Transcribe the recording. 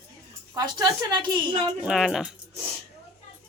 কষ্ট হচ্ছে নাকি? না না।